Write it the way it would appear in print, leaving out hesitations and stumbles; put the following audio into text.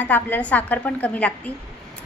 तर आपल्याला साखर पण कमी लागते.